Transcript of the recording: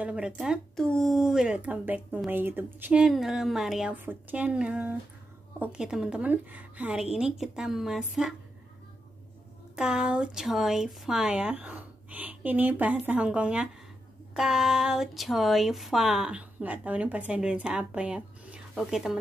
Wabarakatuh. Welcome back to my YouTube channel, Maria Food Channel. Oke teman-teman, hari ini kita masak Kau Choi Fa ya. Ini bahasa Hongkongnya Kau Choi Fa, nggak tahu ini bahasa Indonesia apa ya. Oke teman.